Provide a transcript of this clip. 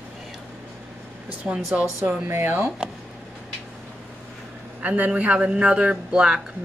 This one's also a male. And then we have another black